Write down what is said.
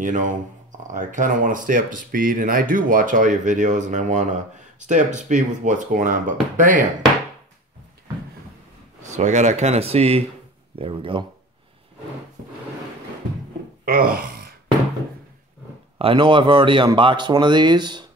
You know, I kind of want to stay up to speed, and I do watch all your videos, and I want to stay up to speed with what's going on, but bam! So I got to kind of see, there we go. Ugh. I know I've already unboxed one of these.